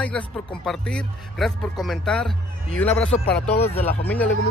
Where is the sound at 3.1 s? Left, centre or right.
Left.